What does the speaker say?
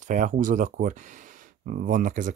Felhúzod, akkor vannak ezek.